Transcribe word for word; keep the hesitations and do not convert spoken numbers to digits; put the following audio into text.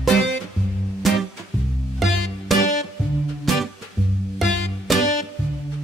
(no speech)